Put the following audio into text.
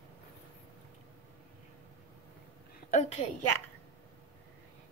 Okay, yeah.